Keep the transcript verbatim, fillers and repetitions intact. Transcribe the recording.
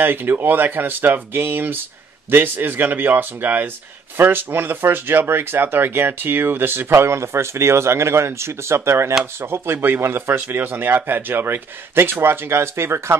You can do all that kind of stuff, games. This is gonna be awesome, guys. First, one of the first jailbreaks out there, I guarantee you. This is probably one of the first videos. I'm gonna go ahead and shoot this up there right now, so hopefully it'll be one of the first videos on the iPad jailbreak. Thanks for watching, guys. Favorite, comment.